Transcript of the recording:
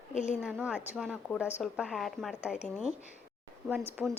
ಇಲ್ಲಿ ನಾನು ಅಜ್ವಾನ ಕೂಡ ಸ್ವಲ್ಪ ಆ್ಯಡ್ ಮಾಡ್ತಾಯಿದ್ದೀನಿ. 1 ಸ್ಪೂನ್.